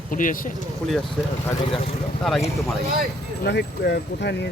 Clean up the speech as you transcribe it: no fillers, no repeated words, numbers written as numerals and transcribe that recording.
Police এসে? Police আসছে, fire brigade আসছিল, তার আগেই তো মারা গেছে। ওনাকে কোথায় নিয়ে?